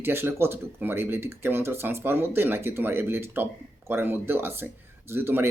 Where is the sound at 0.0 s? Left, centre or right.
Right.